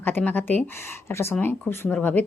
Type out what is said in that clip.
মাখাতে মাখাতে একটা সময় খুব সুন্দরভাবে।